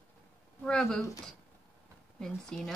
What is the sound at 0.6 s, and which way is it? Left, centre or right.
Speech, centre.